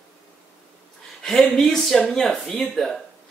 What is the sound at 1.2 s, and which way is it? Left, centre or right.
Speech, centre.